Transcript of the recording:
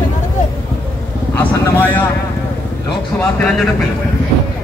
ആസന്നമായ ലോക്സഭാ തിരഞ്ഞെടുപ്പിൽ.